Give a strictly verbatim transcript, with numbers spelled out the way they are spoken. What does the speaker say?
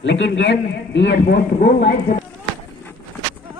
लेकिन गेंद near post goal line से।